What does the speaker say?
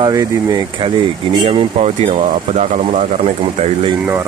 වෙලාවේදී මේ කැලේ ගිනි ගමින් පවතිනවා. අපදා කළමනාකරණ එකමුත් ඇවිල්ලා ඉන්නවා.